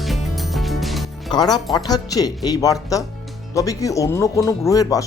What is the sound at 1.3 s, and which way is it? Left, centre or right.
Speech, centre.